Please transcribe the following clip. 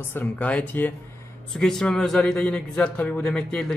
Tasarım gayet iyi. Su geçirmeme özelliği de yine güzel. Tabi bu demek değildir.